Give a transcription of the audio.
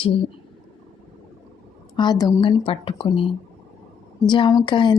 ఆ దొంగని పట్టుకుని జామకాయ.